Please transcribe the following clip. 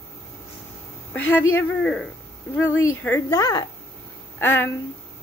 Have you ever really heard that?